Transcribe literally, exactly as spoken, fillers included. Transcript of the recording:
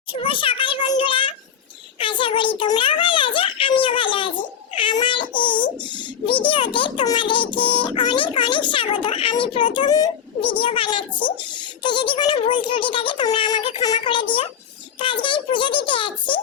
শুভ সকাল বন্ধুরা, আশা করি তোমরাও ভালো আছো, আমিও ভালো আছি। আমার এই ভিডিওতে তোমাদেরকে অনেক অনেক স্বাগত। আমি প্রথম ভিডিও বানাচ্ছি, তো যদি কোনো ভুল ত্রুটি থাকে তোমরা আমাকে ক্ষমা করে দিও। তো আজকে আমি পুজো দিতে যাচ্ছি।